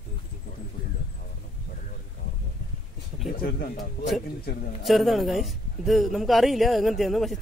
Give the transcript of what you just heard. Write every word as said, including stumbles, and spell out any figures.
ചെറുതാണ് ഗൈസ്. ഇത് നമുക്കറിയില്ല എങ്ങനത്തെയാന്ന്, പക്ഷെ.